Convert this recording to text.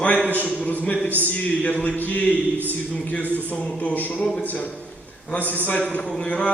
Давайте, щоб розмити всі ярлики і всі думки стосовно того, що робиться. У нас є сайт Верховної Ради.